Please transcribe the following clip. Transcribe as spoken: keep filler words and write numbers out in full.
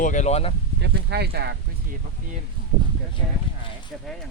แกร้อนนะ แกเป็นไข้จากไปฉีดวัคซีนแกแพ้ไม่หายแกแพ้อย่าง